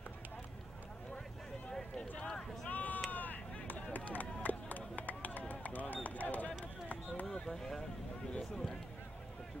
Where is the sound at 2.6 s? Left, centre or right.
Left.